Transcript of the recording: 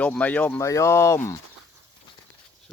มมะยมมะยม